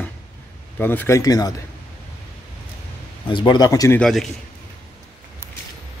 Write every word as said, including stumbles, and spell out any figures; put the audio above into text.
Pra não ficar inclinada. Mas bora dar continuidade aqui.